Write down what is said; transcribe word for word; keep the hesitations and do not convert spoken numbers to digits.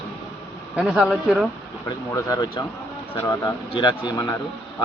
ఎన్నిసార్లు వచ్చారు? ఇప్పటికి మూడోసారి వచ్చాం. తర్వాత జిరాక్స్ ఇవ్వమన్నారు.